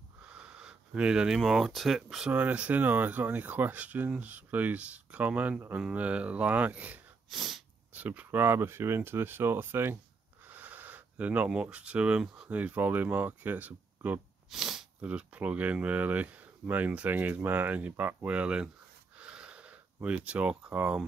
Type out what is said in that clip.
If you need any more tips or anything, or got any questions, please comment and like, subscribe if you're into this sort of thing. There's not much to them. These Volumark kits are good. They just plug in really. Main thing is mounting your back wheel in with your torque arm.